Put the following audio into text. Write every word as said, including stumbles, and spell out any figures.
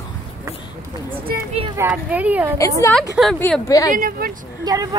It's gonna be a bad video, though. It's not gonna be a bad. We're gonna get a